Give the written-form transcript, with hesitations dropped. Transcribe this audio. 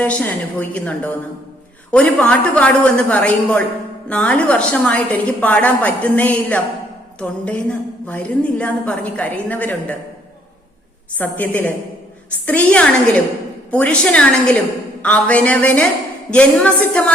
അനുഭവിക്കുന്നുണ്ടോന്ന്. ഒരു പാട്ട് പാടൂ എന്ന് പറയുമ്പോൾ 4 വർഷമായിട്ട് എനിക്ക് പാടാൻ പറ്റുന്നേയില്ല, തൊണ്ടേന്ന് വരുന്നില്ല എന്ന് പറഞ്ഞ് കരയുന്നവരുണ്ട്. സത്യത്തില് സ്ത്രീയാണെങ്കിലും പുരുഷനാണെങ്കിലും അവനവന് ജന്മസിദ്ധമായ